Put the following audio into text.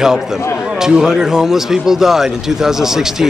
Help them. 200 homeless people died in 2016.